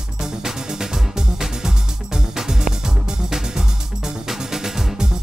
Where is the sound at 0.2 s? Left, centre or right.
Centre.